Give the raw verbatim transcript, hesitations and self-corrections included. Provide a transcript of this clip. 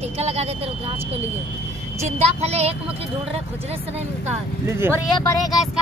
टीका लगा देते रुद्राक्ष के लिए। जिंदा फले एक मुखी ढूंढ रहे, खोजने से नहीं मिलता है। और ये बढ़ेगा इसका।